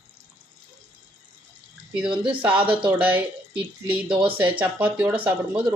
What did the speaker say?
இது வந்து சாதத்தோட, இட்லி, தோசை, சப்பாத்தியோடு சாப்பிடும்போது.